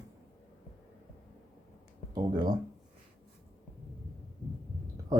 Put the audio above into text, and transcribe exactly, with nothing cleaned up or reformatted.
Ne oluyor lan?